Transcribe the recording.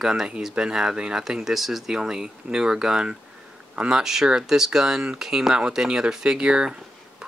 Gun that he's been having. I think this is the only newer gun. I'm not sure if this gun came out with any other figure.